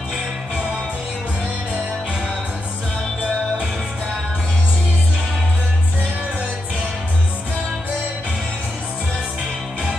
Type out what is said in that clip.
For me whenever the sun goes down. She's like a terror. Got baby.